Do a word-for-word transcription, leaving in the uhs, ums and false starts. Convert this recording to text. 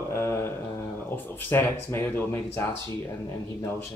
Uh, uh, of, of sterkt, mede door meditatie en, en hypnose.